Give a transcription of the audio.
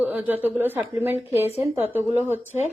যতগুলো সাপ্লিমেন্ট খেয়েছেন ততগুলো হচ্ছে।